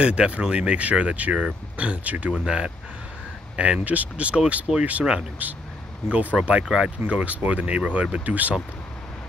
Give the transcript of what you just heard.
Definitely make sure that you're doing that, and just go explore your surroundings. You can go for a bike ride, you can go explore the neighborhood, but do something.